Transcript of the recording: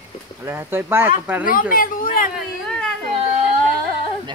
Les estoy para con perrito. No me dura, dura.